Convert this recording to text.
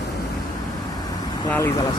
Lali salah.